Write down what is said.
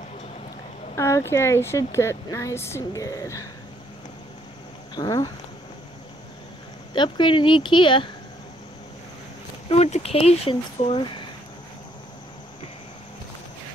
Okay, should cook nice and good. Huh? The upgraded IKEA. I wonder what the Cajuns for.